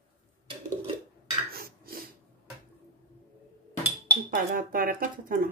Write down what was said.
نبقى على هاد الطريقة.